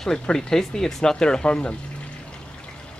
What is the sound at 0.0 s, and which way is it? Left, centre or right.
Speech, centre.